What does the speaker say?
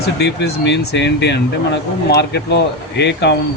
Deep fridge means ఏంటి అంటే మనకు మార్కెట్లో ఏ